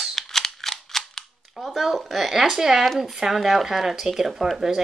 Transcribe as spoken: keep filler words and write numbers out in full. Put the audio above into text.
Although, uh, and actually I haven't found out how to take it apart, but it's